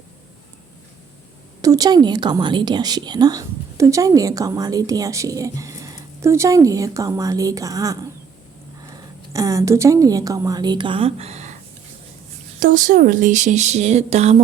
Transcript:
သူကြိုက်နေတဲ့ကောင်မလေးတယောက်ရှိရနော်သူကြိုက်နေတဲ့ကောင်မလေးတယောက်ရှိရသူကြိုက်နေတဲ့ကောင်မလေးက toxic relationship ဒါမှ